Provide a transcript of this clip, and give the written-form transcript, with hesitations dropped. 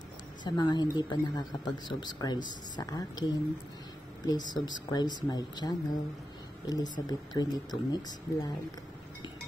Sa mga hindi pa nakakapag-subscribe sa akin, please subscribe my channel, Elizabeth 22 Mix Vlog.